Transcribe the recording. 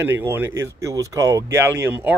On it, it was called gallium.